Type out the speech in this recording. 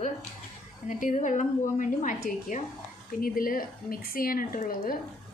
എന്നിട്ട് ഇത് വെള്ളം പോകാൻ വേണ്ടി മാറ്റി വയ്ക്കുക. പിന്നെ ഇതിൽ മിക്സ് ചെയ്യാനായിട്ടുള്ളത്.